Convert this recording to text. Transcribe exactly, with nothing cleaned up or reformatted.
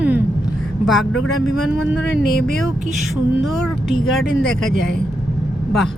বাগডোগরা বিমানবন্দরে নেবেও কি সুন্দর টি গার্ডেন দেখা যায়, বাহ।